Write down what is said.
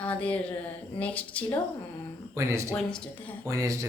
আমাদের নেক্সট ছিল ওয়েনেসডে। ওয়েনসডেতে, হ্যাঁ। ওয়েনেসডে।